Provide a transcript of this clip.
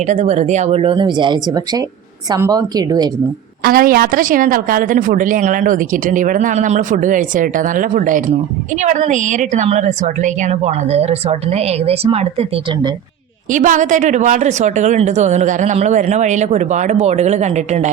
അത് വെറുതെ ആവുമല്ലോ എന്ന് വിചാരിച്ചു. പക്ഷേ സംഭവം കിടുവായിരുന്നു. അങ്ങനെ യാത്ര ക്ഷീണം തൽക്കാലത്തിന് ഫുഡിൽ ഞങ്ങളാണ്ട് ഒതുക്കിയിട്ടുണ്ട്. ഇവിടെ നിന്നാണ് നമ്മൾ ഫുഡ് കഴിച്ചത് കേട്ടോ. നല്ല ഫുഡായിരുന്നു. ഇനി ഇവിടെ നിന്ന് നേരിട്ട് നമ്മൾ റിസോർട്ടിലേക്കാണ് പോണത്. റിസോർട്ടിന് ഏകദേശം അടുത്തെത്തിയിട്ടുണ്ട്. ഈ ഭാഗത്തായിട്ട് ഒരുപാട് റിസോർട്ടുകൾ ഉണ്ട് തോന്നുന്നു. കാരണം നമ്മൾ വരുന്ന വഴിയിലൊക്കെ ഒരുപാട് ബോർഡുകൾ കണ്ടിട്ടുണ്ടായിരുന്നു.